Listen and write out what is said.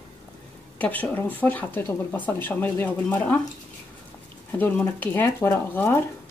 كبش قرنفل حطيته بالبصل مشان ما يضيعوا بالمرقه. هدول منكهات، ورق غار.